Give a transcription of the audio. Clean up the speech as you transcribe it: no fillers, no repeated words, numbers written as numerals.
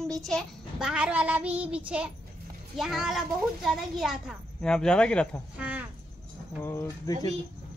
पीछे बाहर वाला भी पीछे, यहाँ वाला बहुत ज्यादा गिरा था। यहाँ ज्यादा गिरा था? हाँ। और देखिए।